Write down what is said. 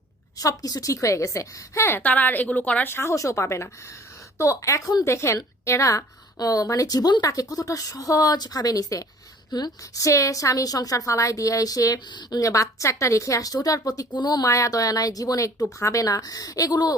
সব কিছু ঠিক হয়ে গেছে। হ্যাঁ, তারা আর এগুলো করার সাহসও পাবে না। তো এখন দেখেন এরা মানে জীবনটাকে কতটা সহজভাবে নিছে। সে স্বামী সংসার ফালায় দিয়ে এসে বাচ্চা একটা রেখে আসছে, ওটার প্রতি কোনো মায়া দয়া নাই, জীবনে একটু ভাবে না এগুলো।